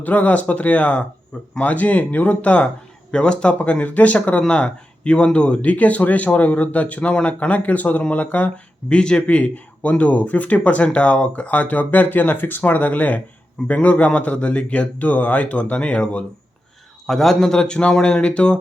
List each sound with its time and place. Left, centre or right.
0.0 s speech: left
3.6 s speech: left
17.1 s speech: centre